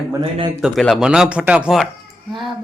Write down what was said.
બનાવી નાખ તો પેલા બનાવ ફટાફટ. હા.